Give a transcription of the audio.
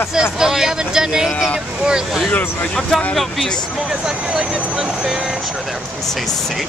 Francisco, you haven't done anything in Portland. I'm talking about being smart. Because I feel like it's unfair. Sure that everything stays safe.